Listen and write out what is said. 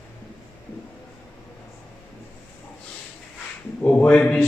উভয়।